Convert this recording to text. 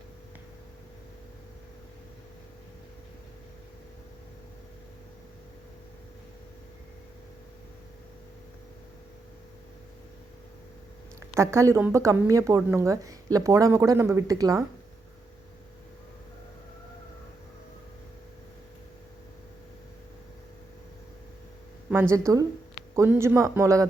தக்காளி ரொம்ப கம்மியாக போடணுங்க, இல்லை போடாமல் கூட நம்ம விட்டுக்கலாம். மஞ்சள் தூள், கொஞ்சமாக மிளகா.